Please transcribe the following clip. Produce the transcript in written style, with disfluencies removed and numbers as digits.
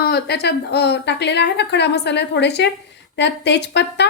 त्याच्यात टाकलेला आहे ना खडा मसाला थोडेसे, त्यात तेजपत्ता.